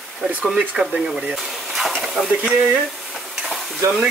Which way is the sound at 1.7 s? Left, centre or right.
Centre.